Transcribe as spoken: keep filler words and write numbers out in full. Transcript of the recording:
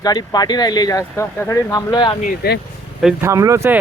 गाडी पाठी राहिली आहे जास्त, त्यासाठी थांबलोय आम्ही इथे. इथे थांबलोच आहे.